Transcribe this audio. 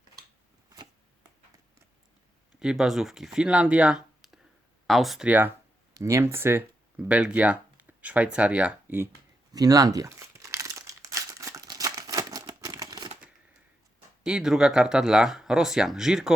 I bazówki: Finlandia, Austria, Niemcy, Belgia, Szwajcaria i Finlandia. I druga karta dla Rosjan. Żirko.